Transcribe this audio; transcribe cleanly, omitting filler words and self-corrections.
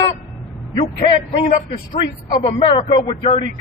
You can't clean up the streets of America with dirty.